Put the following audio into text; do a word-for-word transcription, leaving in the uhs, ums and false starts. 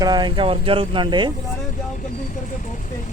ఇక్కడ ఇంకా వర్క్ జరుగుతుందండి.